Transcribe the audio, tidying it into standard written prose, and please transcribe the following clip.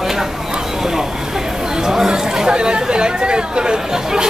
这边来，这边来，这边，这边。